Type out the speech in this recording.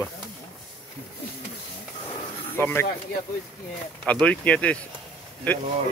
Só aqui a 2.500. A 2.500 esse.